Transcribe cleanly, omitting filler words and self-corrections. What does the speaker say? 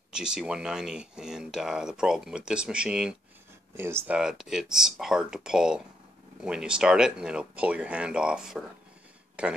GC190, and the problem with this machine is that it's hard to pull when you start it, and it'll pull your hand off or kind of